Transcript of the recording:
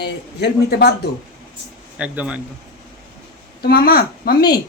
Help নিতে বাধ্য। একদম একদম। তো মামা, মাম্মি।